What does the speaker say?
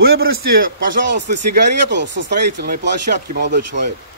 Выбросьте, пожалуйста, сигарету со строительной площадки, молодой человек.